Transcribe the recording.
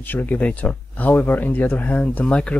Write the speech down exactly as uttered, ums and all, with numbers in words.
Regulator. However, in the other hand, the micro